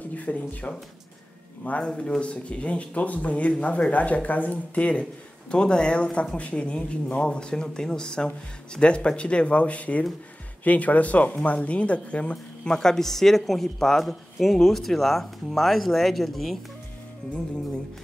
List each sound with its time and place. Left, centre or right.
0.1 s speech: left
1.9 s a woman's voice: centre